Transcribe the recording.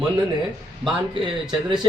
మొన్ననే మాన్కి చంద్రశేఖర్.